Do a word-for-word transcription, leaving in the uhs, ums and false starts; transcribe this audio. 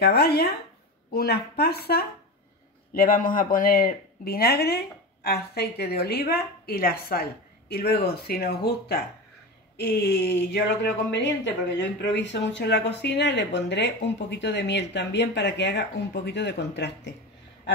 Caballa, unas pasas, le vamos a poner vinagre, aceite de oliva y la sal. Y luego, si nos gusta, y yo lo creo conveniente porque yo improviso mucho en la cocina, le pondré un poquito de miel también para que haga un poquito de contraste.